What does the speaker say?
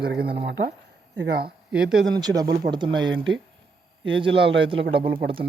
జరిగిందనమాట. ఇక ఏ తేదీ నుంచి డబ్బులు పడుతున్నాయి ఏంటి, ఏ జిల్లాల రైతులకు డబ్బులు పడుతున్నాయి?